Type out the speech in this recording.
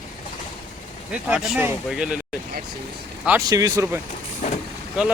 800 रुपये गेलेले, 820 रुपये. कलर.